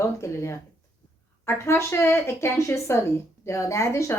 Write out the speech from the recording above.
केलेले आहेत. 1881 साली न्यायाधीश.